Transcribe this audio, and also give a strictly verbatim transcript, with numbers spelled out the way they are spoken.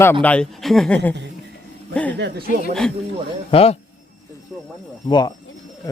น้ำใด มันเป็นได้แต่ช่วงมันลุงหนวดเลย ฮะ เป็นช่วงมันเหรอ บ่.